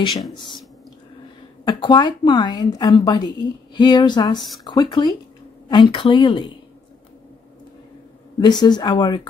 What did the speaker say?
A quiet mind and body hears us quickly and clearly. This is our